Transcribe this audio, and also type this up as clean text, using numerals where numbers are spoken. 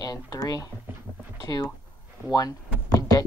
And 3, 2, 1,